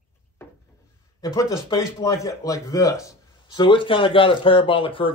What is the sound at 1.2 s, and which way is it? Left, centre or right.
Speech, left.